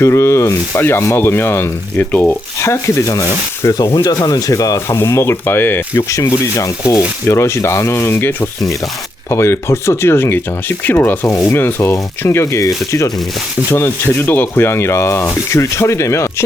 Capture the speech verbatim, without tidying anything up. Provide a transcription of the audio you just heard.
귤은 빨리 안 먹으면 이게 또 하얗게 되잖아요. 그래서 혼자 사는 제가 다 못 먹을 바에 욕심 부리지 않고 여럿이 나누는 게 좋습니다. 봐봐, 여기 벌써 찢어진 게 있잖아. 십 킬로그램라서 오면서 충격에 의해서 찢어집니다. 저는 제주도가 고향이라 귤 철이 되면.